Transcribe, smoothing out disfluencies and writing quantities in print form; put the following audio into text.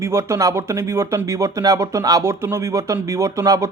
বিবর্তন, আবর্তনে বিবর্তন, বিবর্তনে আবর্তন, আবর্তন ও বিবর্তন, বিবর্তন আবর্তন।